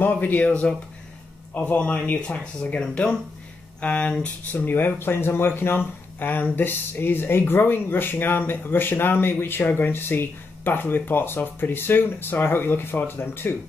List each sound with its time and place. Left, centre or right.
0.0 s speech: left